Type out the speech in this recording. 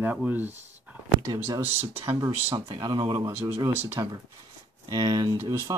That was, what day was that? That was September something. I don't know what it was. It was early September. And it was fun.